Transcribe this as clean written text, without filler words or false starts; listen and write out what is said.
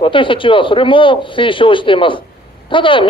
私たちはそれも推奨しています。ただ、